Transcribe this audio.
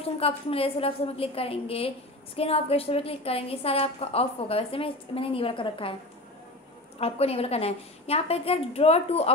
का ऑप्शन मिलेगा, इस ऑप्शन में क्लिक करेंगे, screen of gesture में क्लिक करेंगे, सारा आपका ऑफ होगा। वैसे मैंने इनेबल कर रखा है, आपको इनेबल करना है। यहाँ पे अगर ड्रॉ टू।